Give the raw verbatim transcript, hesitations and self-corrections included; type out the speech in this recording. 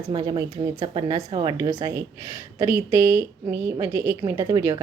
आज माझ्या मैत्रिणीचा पन्नासावा वाढदिवस आहे. तर इथे मी म्हणजे एक मिनटाचा व्हिडिओ.